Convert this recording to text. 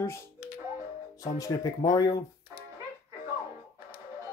So I'm just going to pick Mario.